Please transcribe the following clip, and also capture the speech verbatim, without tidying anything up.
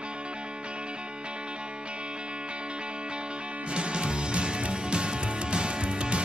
(no speech)